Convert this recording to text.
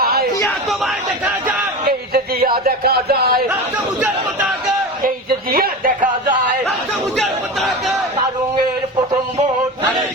জিয়া তোমায় দেখা যায়। এই যে জিয়া দেখা যায়। লাল সবুজের পতাকা। এই যে জিয়া দেখা যায়। লাল সবুজের পতাকা। তারুণ্যের প্রথম ভোট।